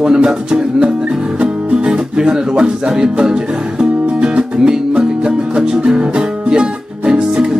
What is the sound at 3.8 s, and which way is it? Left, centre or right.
Music, right.